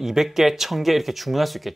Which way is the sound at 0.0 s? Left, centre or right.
Centre.